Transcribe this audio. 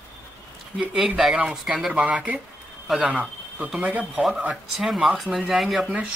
ये एक डायग्राम उसके अंदर बना के आ जाना, तो तुम्हें क्या बहुत अच्छे मार्क्स मिल जाएंगे अपने।